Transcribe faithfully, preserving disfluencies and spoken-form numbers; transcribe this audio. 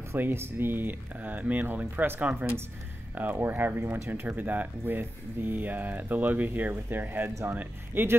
Replaced the uh, man holding press conference, uh, or however you want to interpret that, with the, uh, the logo here with their heads on it. It just